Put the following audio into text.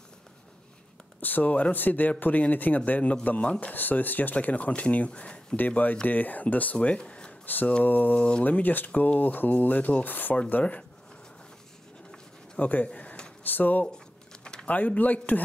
So I don't see they're putting anything at the end of the month, so it's just like, continue day by day this way. So let me just go a little further. Okay, so I would like to